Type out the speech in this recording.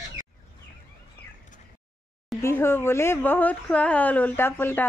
বিহু বুলি বহুত খোৱা হ'ল, উল্টা পুল্টা।